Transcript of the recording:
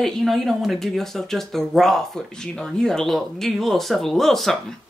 You know, you don't want to give yourself just the raw footage, you know, you gotta give your little self a little something.